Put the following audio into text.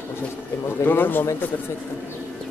Pues hemos venido en el momento perfecto.